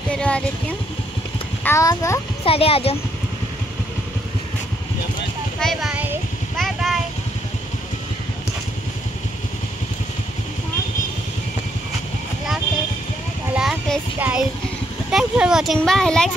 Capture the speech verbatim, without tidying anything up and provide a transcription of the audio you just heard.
करवा देती हूँ। आओ आप सारे आ जाओ। Bye bye bye bye. Allah Hafiz guys. Thanks for watching. Bye. Like.